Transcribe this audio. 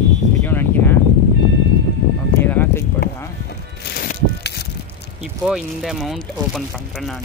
தெரியும்னு நினைக்கிறேன். ஓகே, இதெல்லாம் தூக்கி போடலாம். இப்போது இந்த மவுண்ட் ஓப்பன் பண்ணுறேன் நான்.